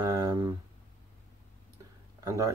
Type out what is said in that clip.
And I